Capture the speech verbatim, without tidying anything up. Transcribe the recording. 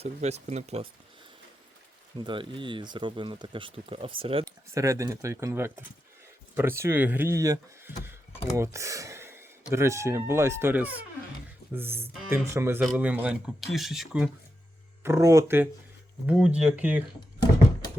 Весь пенопласт. Да, і зроблена така штука. А всеред... всередині той конвектор працює, гріє. От. До речі, була історія з, з тим, що ми завели маленьку кішечку проти будь-яких.